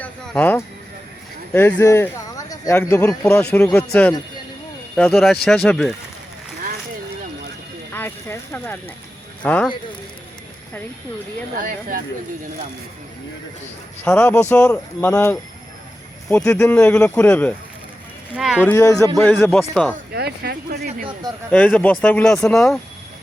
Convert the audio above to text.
হ্যাঁ, এই যে এক দুপুর পড়া শুরু করছেন, এত রাত শেষ হবে? আর শেষ হবার নাই। হ্যাঁ, খালি কুড়িয়ে বন্ধ। সারা বছর মানে প্রতিদিন এগুলো কুড়েবে? না। কুড়িয়ে এই যে বস্তা, ওই শেষ করে নেব। এই যে বস্তাগুলো আছে না?